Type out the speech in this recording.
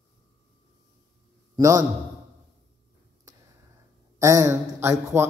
None. And I